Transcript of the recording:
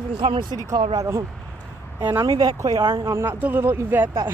In Commerce City, Colorado. And I'm Yvette Cuellar. I'm not the little Yvette that